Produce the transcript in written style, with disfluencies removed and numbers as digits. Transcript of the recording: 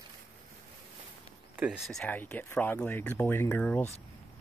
This is how you get frog legs, boys and girls.